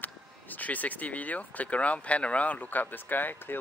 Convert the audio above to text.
It's 360 video. Click around, pan around, look up the sky, clear.